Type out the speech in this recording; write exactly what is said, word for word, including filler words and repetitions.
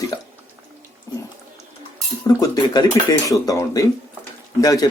ఇప్పుడు కొద్దిగా కలిపి టేస్ట్ చూద్దామండి. ఇందాక.